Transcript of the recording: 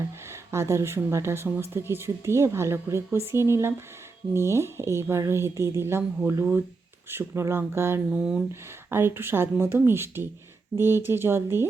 আদা রসুন বাটা সমস্ত কিছু দিয়ে ভালো করে কষিয়ে নিলাম। নিয়ে এইবার দিয়ে দিলাম হলুদ, শুকনো লঙ্কা, নুন আর একটু স্বাদ মতো মিষ্টি দিয়ে এই যে জল দিয়ে।